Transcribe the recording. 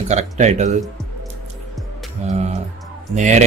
കറക്റ്റായിട്ടത് നേരെ.